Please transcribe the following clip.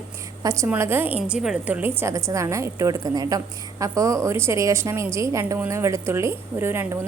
പച്ചമുളക്, ഇഞ്ചി, വെളുത്തുള്ളി ചതച്ചതാണ് ഇട്ട് കൊടുക്കുന്നത് കേട്ടോ. അപ്പോൾ ഒരു ചെറിയ കഷ്ണം ഇഞ്ചി, 2-3 വെളുത്തുള്ളി, ഒരു 2-3.